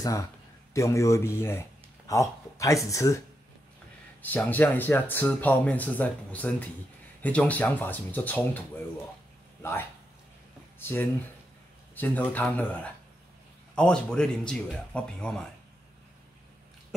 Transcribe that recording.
啥中药的味呢？好，开始吃。想象一下，吃泡面是在补身体，彼种想法是毋是足冲突的有无？来，先喝汤好啊啦。啊，我是无咧啉酒的啊，我闻看觅。